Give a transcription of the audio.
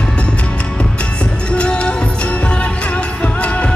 So close, no matter how far.